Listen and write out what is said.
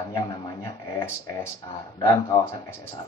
Yang namanya SSR. Dan kawasan SSR.